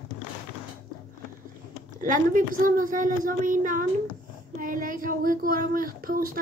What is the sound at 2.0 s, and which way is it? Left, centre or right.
Speech, right.